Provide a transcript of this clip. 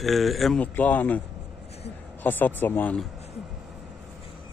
En mutlu anı. Hasat zamanı.